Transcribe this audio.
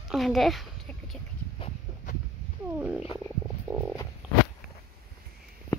Gde? Čekaj, čekaj.